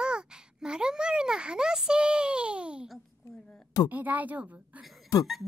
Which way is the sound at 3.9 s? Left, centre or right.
Right.